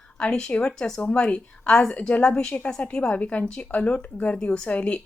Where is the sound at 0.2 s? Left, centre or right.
Centre.